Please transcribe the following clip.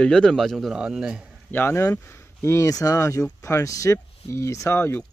18마리 정도 나왔네. 야는 2, 4, 6, 8, 10, 2, 4, 6.